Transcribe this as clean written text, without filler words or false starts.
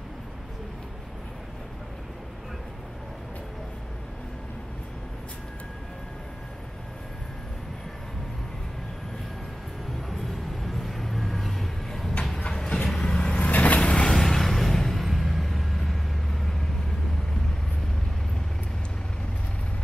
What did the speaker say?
(no speech)